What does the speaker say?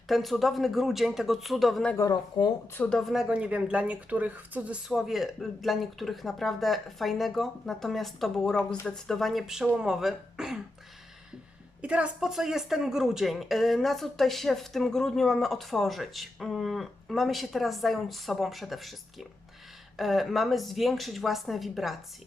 Ten cudowny grudzień tego cudownego roku, cudownego, nie wiem, dla niektórych w cudzysłowie, dla niektórych naprawdę fajnego, natomiast to był rok zdecydowanie przełomowy. I teraz po co jest ten grudzień? Na co tutaj się w tym grudniu mamy otworzyć? Mamy się teraz zająć sobą przede wszystkim. Mamy zwiększyć własne wibracje.